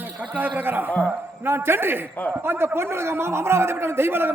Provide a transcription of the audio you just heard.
கட்டாய பிரகாரம் நான் சென்று அந்த பொன்னுலகம் அமராவதி பட்டணம் தெய்வலகம்.